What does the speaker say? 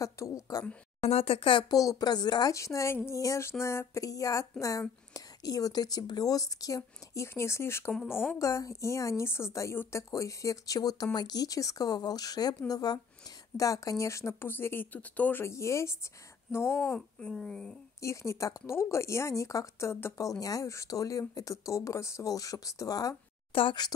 Шкатулка. Она такая полупрозрачная, нежная, приятная. И вот эти блестки, их не слишком много, и они создают такой эффект чего-то магического, волшебного. Да, конечно, пузыри тут тоже есть, но их не так много, и они как-то дополняют, что ли, этот образ волшебства. Так что